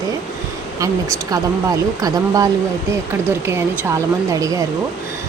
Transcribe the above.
And next కదంబాలు అయితే ఎక్కడ దొరికాయని చాలామంది అడిగారు.